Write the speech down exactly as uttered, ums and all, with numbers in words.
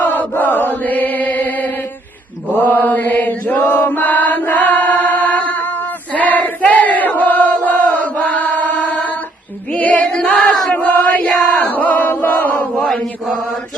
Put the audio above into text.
Болить, болить джумана, серце й голова, бідна ж моя головонько.